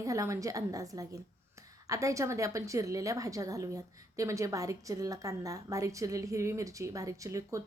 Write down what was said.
घाला म्हणजे अंदाज लागेल. आता याच्यामध्ये आपण चिरलेल्या भाज्या घालूयात. ते म्हणजे बारीक चिरलेला कांदा, बारीक चिरलेली हिरवी मिरची, बारीक चिरलेली.